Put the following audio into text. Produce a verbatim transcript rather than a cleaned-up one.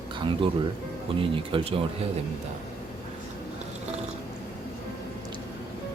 강도를 본인이 결정을 해야 됩니다.